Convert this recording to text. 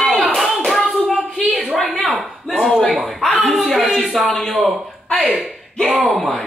Your own girls who want kids right now. Listen, Trey, I don't want kids. See how she's sounding, y'all? Hey, oh my.